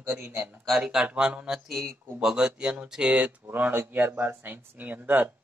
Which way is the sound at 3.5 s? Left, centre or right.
Right.